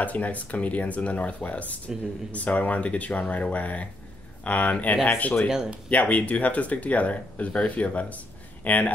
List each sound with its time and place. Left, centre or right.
0.0 s speech: left